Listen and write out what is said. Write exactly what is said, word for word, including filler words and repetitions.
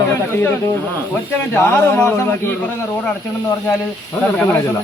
Cut ചെയ്തിട്ട് ഒറ്റ minute, ആറ് മാസം ഈ പറയുന്ന റോഡ് അടച്ചിടെന്ന് പറഞ്ഞാൽ ഞങ്ങളെ.